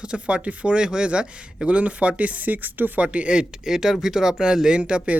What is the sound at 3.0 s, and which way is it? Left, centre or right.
Speech, right.